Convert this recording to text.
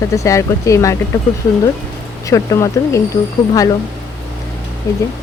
সাথে শেয়ার করছি। এই মার্কেটটা খুব সুন্দর, ছোট্ট মতন, কিন্তু খুব ভালো। এই যে।